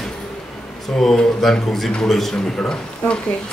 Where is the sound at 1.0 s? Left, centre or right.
Centre.